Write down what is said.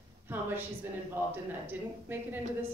How much she's been involved in that didn't make it into this.